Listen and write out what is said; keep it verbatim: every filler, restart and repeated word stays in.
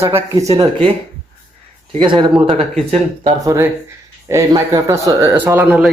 একটা কিচেন আর কি, ঠিক আছে, এটা মূলত একটা কিচেন। তারপরে এই মাইক্রোওয়েভটা চালানো হলো।